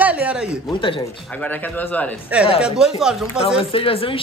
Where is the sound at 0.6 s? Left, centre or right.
Centre.